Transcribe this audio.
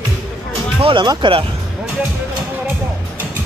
Oh, la máscara.